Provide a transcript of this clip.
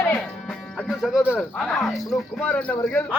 அன்பு சகோதரர் குமார் அவர்கள்.